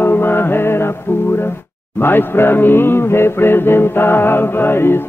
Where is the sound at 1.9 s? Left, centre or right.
Left.